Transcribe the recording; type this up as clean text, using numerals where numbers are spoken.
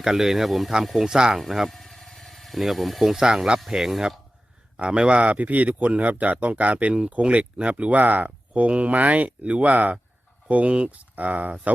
กันเลยนะครับผมทำโครงสร้างนะครับ อันนี้ครับผมโครงสร้างรับแผงนะครับ ไม่ว่าพี่ๆทุกคนนะครับจะต้องการเป็นโครงเหล็กนะครับ หรือว่าโครงไม้หรือว่าโครง เสา